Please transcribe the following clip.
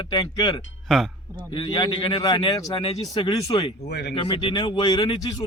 Tanker, या ठिकाणी राहण्या खाण्याची सगळी सोय कमिटीने, वैरणीची.